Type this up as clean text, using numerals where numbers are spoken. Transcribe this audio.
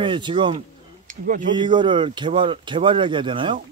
지금 이거를 개발이라고 해야 되나요?